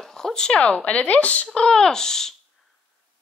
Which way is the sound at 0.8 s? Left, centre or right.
Left.